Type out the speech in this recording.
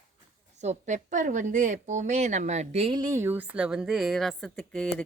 So pepper வந்து எப்போவுமே நம்ம டெய்லி யூஸில் வந்து ரசத்துக்கு.